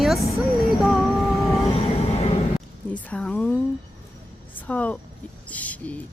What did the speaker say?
이었습니다. 이상 서울시.